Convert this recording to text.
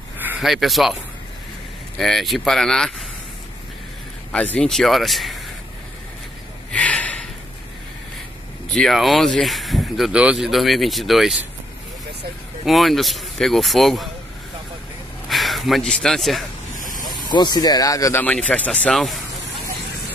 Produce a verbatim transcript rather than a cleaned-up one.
Aí, pessoal, é, Ji Paraná, às vinte horas, dia onze de doze de dois mil e vinte e dois. Um ônibus pegou fogo, uma distância considerável da manifestação.